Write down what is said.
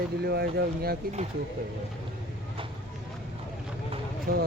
લેવા જાવ ત્યાં કેટલી ચોખ્ખાઈ હોય? 6.